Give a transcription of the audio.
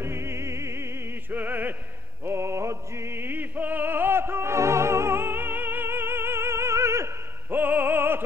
Oggi fatal.